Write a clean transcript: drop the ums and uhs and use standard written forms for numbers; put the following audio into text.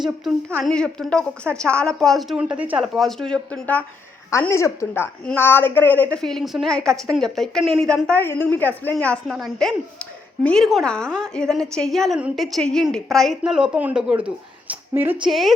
చెప్తుంటా, అన్నీ చెప్తుంటా. ఒక్కొక్కసారి చాలా పాజిటివ్ ఉంటుంది, చాలా పాజిటివ్ చెప్తుంటా, అన్నీ చెప్తుంటా. నా దగ్గర ఏదైతే ఫీలింగ్స్ ఉన్నాయో అవి ఖచ్చితంగా చెప్తా. ఇక్కడ నేను ఇదంతా ఎందుకు మీకు ఎక్స్ప్లెయిన్ చేస్తున్నానంటే, మీరు కూడా ఏదన్నా చెయ్యాలని ఉంటే చెయ్యండి, ప్రయత్న లోపం ఉండకూడదు. మీరు.